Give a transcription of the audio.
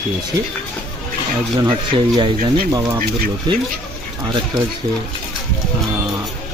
পেয়েছি। একজন হচ্ছে ইয়াইজানি বাবা আব্দুল লতিফ, আর একটা হচ্ছে।